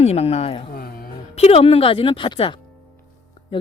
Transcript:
막 나와요. 필요 없는 가지는 바짝.